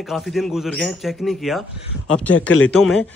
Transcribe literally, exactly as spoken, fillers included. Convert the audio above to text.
काफी दिन गुजर गए हैं, चेक नहीं किया, अब चेक कर लेता हूँ मैं।